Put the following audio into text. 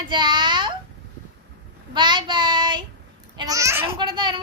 যাও, bye bye. এরকম করে দাও, এরকম।